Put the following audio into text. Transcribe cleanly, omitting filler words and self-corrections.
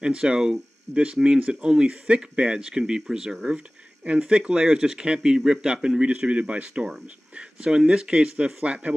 And so this means that only thick beds can be preserved, and thick layers just can't be ripped up and redistributed by storms. So in this case, the flat pebble